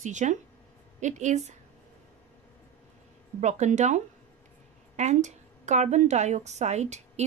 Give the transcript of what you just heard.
Oxygen, it is broken down and carbon dioxide.